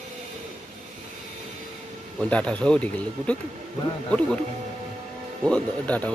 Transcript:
ও data সব উঠে গেল, উঠুক উঠুক উঠুক, ও ডাটা।